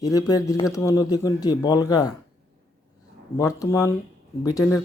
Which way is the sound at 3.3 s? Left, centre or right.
Centre.